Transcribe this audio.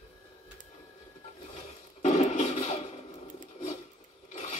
(no speech)